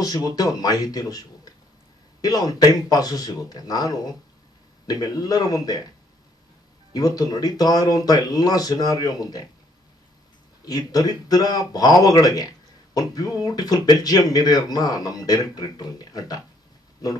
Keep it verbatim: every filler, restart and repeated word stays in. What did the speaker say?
ಸಿಗುತ್ತೆ, ಒಂದು ಮಾಹಿತಿನೂ ಸಿಗುತ್ತೆ, ಇಲ್ಲ ಒಂದು ಟೈಮ್ ಪಾಸು ಸಿಗುತ್ತೆ. ನಾನು ನಿಮ್ಮೆಲ್ಲರ ಮುಂದೆ ಇವತ್ತು ನಡೀತಾ ಇರುವಂಥ ಎಲ್ಲ ಸಿನಾರಿಯೋ ಮುಂದೆ ಈ ದರಿದ್ರ ಭಾವಗಳಿಗೆ ಒಂದು ಬ್ಯೂಟಿಫುಲ್ ಬೆಲ್ಜಿಯಂ ಮಿರರ್ನ ನಮ್ಮ ಡೈರೆಕ್ಟರ್ ಇಟ್ಟರು ಹಂಗೆ ಅಡ್ಡ. ನೋಡಿ.